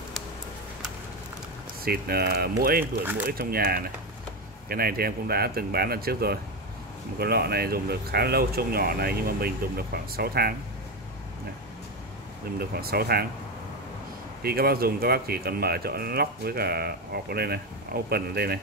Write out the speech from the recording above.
Xịt muỗi, đuổi muỗi trong nhà này. Cái này thì em cũng đã từng bán lần trước rồi. Một cái lọ này dùng được khá lâu, trông nhỏ này nhưng mà mình dùng được khoảng 6 tháng. Này, dùng được khoảng 6 tháng. Khi các bác dùng, các bác chỉ cần mở chỗ lock với cả off ở đây này, open ở đây này.